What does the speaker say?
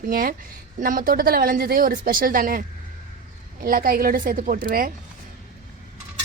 நம்ம தோட்டத்தில் விளைஞ்சதே ஒரு ஸ்பெஷல் தானே. எல்லா காய்களோடு சேர்த்து போட்டுருவேன்.